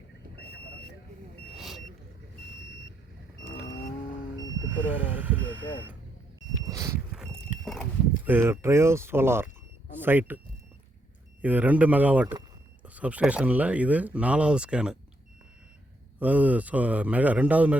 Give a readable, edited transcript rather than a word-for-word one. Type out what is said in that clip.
Tipper வேறு வர சொல்லியாச்சே. இது trio solar site. இது 2 மெகாவாட்டு சப்ஸ்டேஷனில் இது 4வது ஸ்கேனு. அதாவது ரெண்டாவது.